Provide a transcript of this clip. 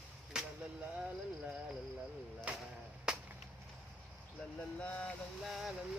La la la la la la la la. La la la la la la.